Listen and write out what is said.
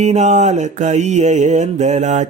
கைய ஏந்தலா.